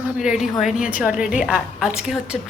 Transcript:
আমি রেডি হয়ে নিয়েছি অলরেডি। আর আজকে হচ্ছে।